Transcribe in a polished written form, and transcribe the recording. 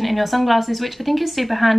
In your sunglasses, which I think is super handy.